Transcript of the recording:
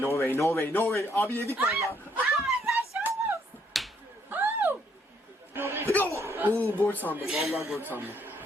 No way, no way, no way. Abi yedik valla. Oo, gol sandım. Vallahi gol sandım.